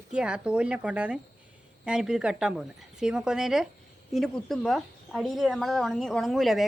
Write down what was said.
ആ തോലിനെ കൊണ്ടാണ് ഞാനിപ്പോൾ ഇത് കെട്ടാൻ പോകുന്നത്. സീമക്കൊന്നേന്റെ ഇതിന് കുത്തുമ്പോൾ അടിയിൽ നമ്മളത് ഉണങ്ങൂല.